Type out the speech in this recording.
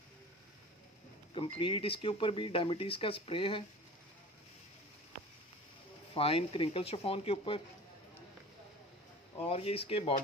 Complete इसके ऊपर भी डायबिटीज़ का स्प्रे है, fine crinkle chiffon के ऊपर। और ये इसके बॉर्डर।